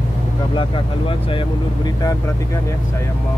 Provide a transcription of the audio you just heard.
Buka belakang haluan, saya mundur buritan, perhatikan ya, saya mau